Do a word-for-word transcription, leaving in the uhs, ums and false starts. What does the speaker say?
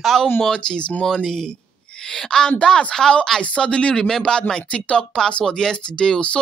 How much is money? And that's how I suddenly remembered my TikTok password yesterday. So.